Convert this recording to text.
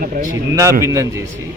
చిన్న భిన్నం చేసి.